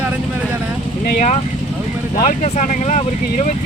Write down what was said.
என்னையா வாழ்க்கை சாணங்கள்லாம் அவருக்கு.